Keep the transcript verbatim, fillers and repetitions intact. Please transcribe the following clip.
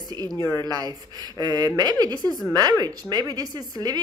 In your life. Uh, maybe this is marriage, maybe this is living.